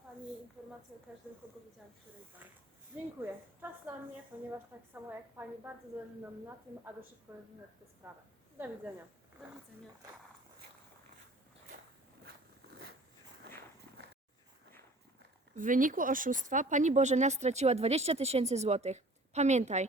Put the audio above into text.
Pani informację o każdym, kogo widziałam wczoraj w banku. Dziękuję. Czas na mnie, ponieważ tak samo jak pani bardzo zależy nam na tym, aby szybko rozwiązać tę sprawę. Do widzenia. Do widzenia. W wyniku oszustwa pani Bożena straciła 20 tysięcy złotych. Pamiętaj,